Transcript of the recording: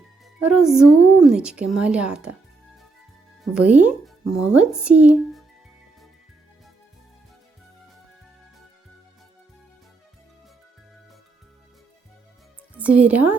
Розумнички, малята. Ви молодці. Звірята.